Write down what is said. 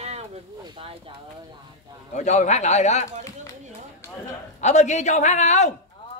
Rồi cho mày phát lại rồi đó. Ở bên kia cho phát không?